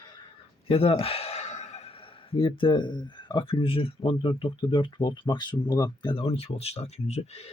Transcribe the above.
Ya da gidip de akünüzü 14.4 volt maksimum olan ya da 12 volt işte akünüzü.